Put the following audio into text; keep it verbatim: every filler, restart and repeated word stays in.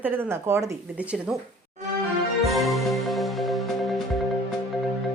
രുതെന്ന് കോടതി വിധിച്ചിരുന്നു.